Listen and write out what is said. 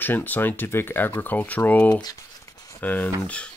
Scientific Agricultural and